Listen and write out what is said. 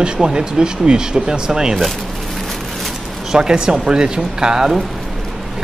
Dois cornetos e dois twists, tô pensando ainda. Só que assim, é um projetinho caro.